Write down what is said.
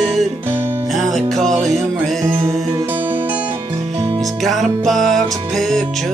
Now they call him Red. He's got a box of pictures.